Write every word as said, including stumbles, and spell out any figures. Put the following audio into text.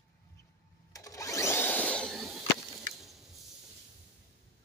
(no speech)